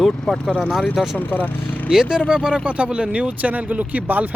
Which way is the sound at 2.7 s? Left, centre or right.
Right.